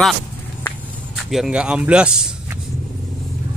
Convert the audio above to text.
Biar nggak amblas.